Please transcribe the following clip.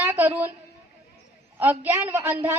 करून अज्ञान व अंधार.